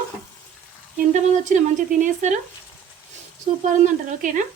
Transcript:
ఎంతమంది వచ్చినా మంచిగా తినేస్తారు, సూపర్ ఉంది అంటారు. ఓకేనా?